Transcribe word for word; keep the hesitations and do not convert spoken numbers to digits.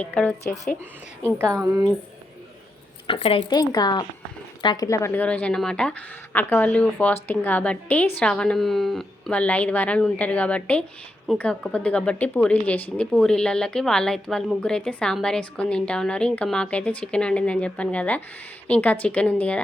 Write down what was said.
ఇక్కడ వచ్చేసి ఇంకా అక్కడైతే ఇంకా రాకెట్ల పండుగ రోజు అన్నమాట. అక్క వాళ్ళు ఫాస్టింగ్ కాబట్టి శ్రావణం వాళ్ళు ఐదు వారాలు ఉంటారు కాబట్టి ఇంకా ఒక్క పొద్దు కాబట్టి పూరీలు చేసింది. పూరీలకి వాళ్ళైతే వాళ్ళు ముగ్గురు అయితే సాంబార్ వేసుకొని తింటా ఉన్నారు. ఇంకా మాకైతే చికెన్ వండిందని చెప్పాను కదా, ఇంకా చికెన్ ఉంది కదా.